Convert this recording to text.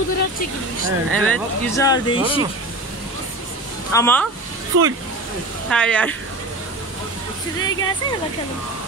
Fotoğraf çekilmiş. Evet, güzel, değişik. Ama full her yer. Şuraya gelsene bakalım.